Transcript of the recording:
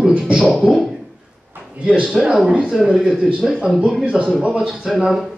Oprócz PSZOK-u jeszcze na ulicy Energetycznej pan burmistrz zaserwować chce nam